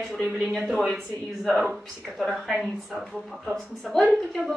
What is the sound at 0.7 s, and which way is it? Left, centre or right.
A woman's voice, centre.